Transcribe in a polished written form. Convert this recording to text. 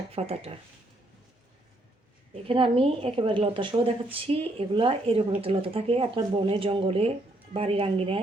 পাতাটা। এখানে আমি একেবারে লতা সহ দেখাচ্ছি। এগুলা এরকম একটা লতা থাকে আপনার বনে জঙ্গলে বাড়ির আঙ্গিনায়।